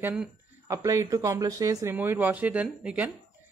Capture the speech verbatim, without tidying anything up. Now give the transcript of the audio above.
Can apply it to complex hairs, remove it, wash it, then you can.